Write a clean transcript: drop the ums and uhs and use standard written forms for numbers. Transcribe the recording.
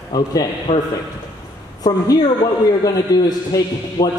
Okay, perfect. From here, what we are going to do is take what